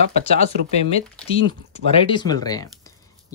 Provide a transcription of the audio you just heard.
50 रुपये में 3 वैरायटीज मिल रहे हैं।